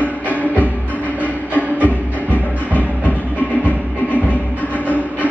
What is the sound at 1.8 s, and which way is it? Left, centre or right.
Music, left.